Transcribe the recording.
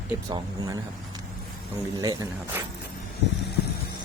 F2 ตรงนั้นนะครับ ตรงดินเละนั่นนะครับ